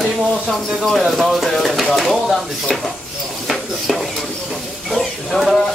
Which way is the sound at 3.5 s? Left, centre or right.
Centre.